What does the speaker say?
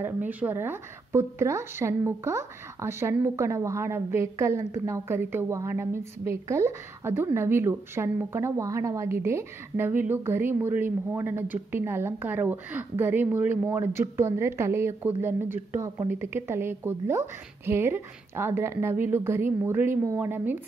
ಪರಮೇಶ್ವರ ಪುತ್ರ ಷಣ್ಮುಖ. ಆ ಷಣ್ಮುಖನ ವಾಹನ ವೆಹಿಕಲ್ ಅಂತ ನಾವು ಕರಿತೇವೆ. ವಾಹನ ಮೀನ್ಸ್ ವೆಹಿಕಲ್. ಅದು ನವಿಲು ಷಣ್ಮುಖನ ವಾಹನವಾಗಿದೆ. ನವಿಲು ಗರಿ ಮುರುಳಿ ಮೋಹನನ ಜುಟ್ಟಿನ ಅಲಂಕಾರವು. ಗರಿ ಮುರುಳಿ ಮೋಹನ ಜುಟ್ಟು ಅಂದರೆ ತಲೆಯ ಕೂದಲನ್ನು ಜುಟ್ಟು ಹಾಕೊಂಡಿದ್ದಕ್ಕೆ ತಲೆಯ ಕೂದಲು ಹೇರ್. ಅದರ ನವಿಲು ಗರಿ ಮುರುಳಿ ಮೋಹನ ಮೀನ್ಸ್.